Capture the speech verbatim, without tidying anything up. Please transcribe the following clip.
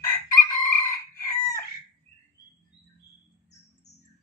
(no speech)